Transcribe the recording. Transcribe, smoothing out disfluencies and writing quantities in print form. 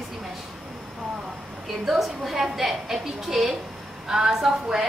Image. Okay, those who have that APK software.